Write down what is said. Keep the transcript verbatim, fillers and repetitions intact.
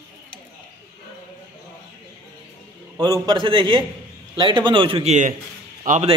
और ऊपर से देखिए लाइट बंद हो चुकी है। आप देख।